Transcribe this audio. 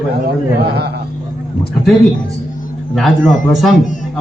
ઘટે નહીં. આજનો આ પ્રસંગ.